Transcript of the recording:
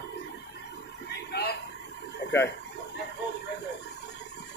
Okay.